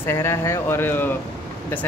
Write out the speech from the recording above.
दशहरा है और।